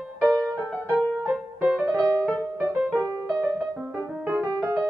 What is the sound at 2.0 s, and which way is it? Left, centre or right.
Music, right.